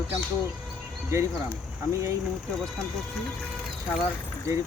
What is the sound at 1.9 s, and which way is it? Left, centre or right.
Speech, right.